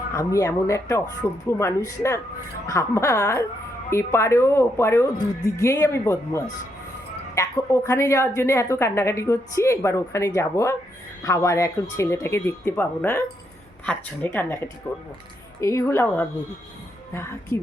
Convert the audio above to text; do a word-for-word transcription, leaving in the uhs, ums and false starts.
আমি এমন একটা অসভ্য মানুষ না, আমার এপারেও ওপারেও দুদিকেই আমি বদমাস। এখন ওখানে যাওয়ার জন্য এত কান্নাকাটি করছি, এবার ওখানে যাব, আবার এখন ছেলেটাকে দেখতে পাবো না, তার জন্যে কান্নাকাটি করবো। এই হলাম আমি। তা কি।